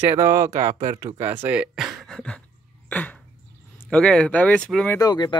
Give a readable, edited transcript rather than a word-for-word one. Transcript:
Cek to kabar duka sik. Oke, tapi sebelum itu kita